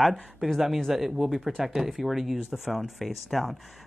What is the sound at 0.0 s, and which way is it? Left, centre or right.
Speech, centre.